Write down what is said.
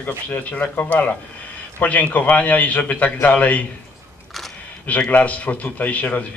Przyjaciela Kowala. Podziękowania i żeby tak dalej żeglarstwo tutaj się rozwijało.